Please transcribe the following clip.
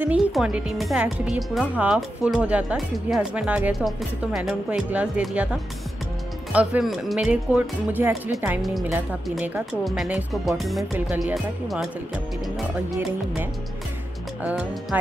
इतनी ही क्वांटिटी में था एक्चुअली, ये पूरा हाफ फुल हो जाता क्योंकि हस्बैंड आ गए थे ऑफिस से, तो मैंने उनको एक गिलास दे दिया था और फिर मुझे एक्चुअली टाइम नहीं मिला था पीने का, तो मैंने इसको बॉटल में फिल कर लिया था कि वहाँ चल के आप पी लेंगे। और ये रही मैं। हाय।